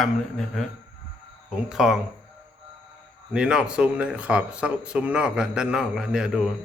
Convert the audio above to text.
ำเนี่ยฮะ หงทอง นี่นอกซุ้มนะขอบซุ้มนอกอะด้านนอกอะเนี่ยดู